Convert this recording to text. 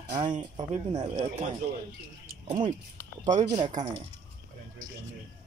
Ayi, papa bi na ɛka ɔmo, papa bi na ɛka.